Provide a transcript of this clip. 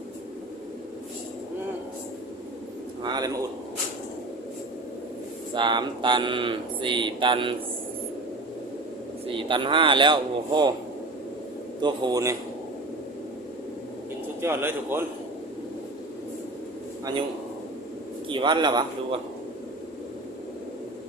หาอะไรมาอุด 3 ตัน 4 ตัน 4 ตัน 5 แล้ว โอ้โห ตัวผู้นี่ กินสุดยอดเลยทุกคน อายุกี่วันแล้ววะ ดูก่อน